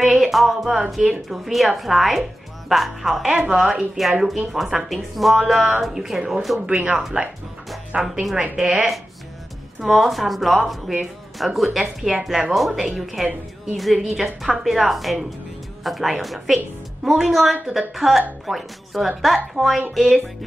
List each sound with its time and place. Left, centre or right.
0.0 s speech: centre
6.7 s speech: right
7.9 s speech: centre
9.8 s speech: centre